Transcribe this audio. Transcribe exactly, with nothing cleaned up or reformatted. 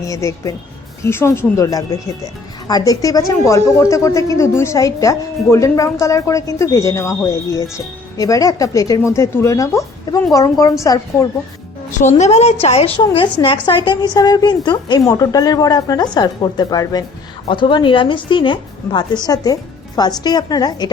দেখবেন, ভীষণ সুন্দর লাগবে খেতে। আর দেখতেই পাচ্ছেন, গল্প করতে করতে কিন্তু দুই সাইডটা golden brown colour করে কিন্তু ভেজে নেওয়া হয়ে গিয়েছে। এবারে একটা প্লেটের মধ্যে তুলে নেব এবং গরম গরম সার্ভ করব। সন্ধেবেলায় চায়ের সঙ্গে স্ন্যাক্স আইটেম হিসাবেও কিন্তু এই মটর ডালের বড়া আপনারা সার্ভ করতে পারবেন, অথবা নিরামিষ দিনে ভাতের সাথে ফার্স্টেই আপনারা এটা।